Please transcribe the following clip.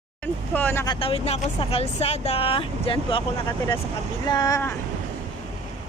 Yan po, nakatawid na ako sa kalsada. Diyan po ako nakatira sa kabila.